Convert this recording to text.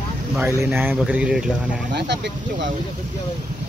भाई लेने आए हैं बकरी की रेट लगाने आए हैं। बिक चुका है।